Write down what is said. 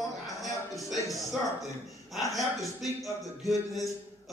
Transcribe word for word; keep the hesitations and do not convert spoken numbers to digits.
I have to say something. I have to speak of the goodness.